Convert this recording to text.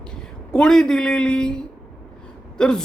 कोणी दिलेली? तर